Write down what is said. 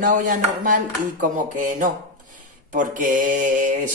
Una olla normal y como que no, porque